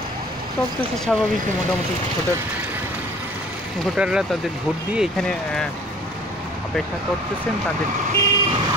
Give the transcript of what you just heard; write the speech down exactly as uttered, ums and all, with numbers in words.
চলতেছে স্বাভাবিক মোটামুটি। ভোটার ভোটাররা তাদের ভোট দিয়ে এখানে অপেক্ষা করতেছেন তাদের।